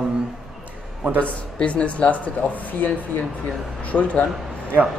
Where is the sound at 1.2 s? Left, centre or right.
Left.